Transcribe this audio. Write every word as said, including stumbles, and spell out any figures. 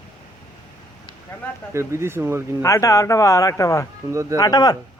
বিদেশি মোবাইল কিনে। আরেকটা, আরেকটা বার, আরেকটা বার। সুন্দর। আরেকটা বার।